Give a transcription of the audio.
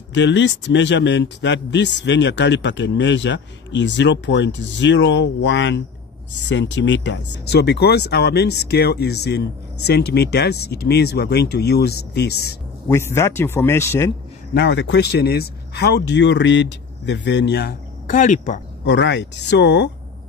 The least measurement that this vernier caliper can measure is 0.01 centimeters. So because our main scale is in centimeters, it means we are going to use this. With that information, now the question is, how do you read the vernier caliper? All right, so